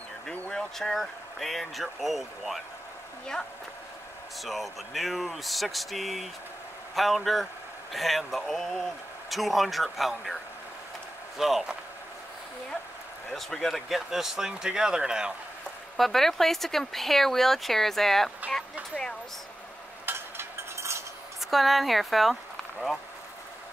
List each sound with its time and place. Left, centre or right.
0.3 s speech: centre
0.6 s speech: centre
4.4 s speech: centre
13.3 s speech: centre
16.0 s speech: centre
20.1 s a sound: right
21.5 s speech: centre